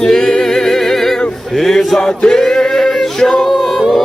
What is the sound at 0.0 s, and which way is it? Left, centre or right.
A capella, centre.